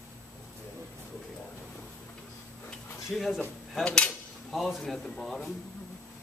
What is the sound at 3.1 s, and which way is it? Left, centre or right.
Speech, centre.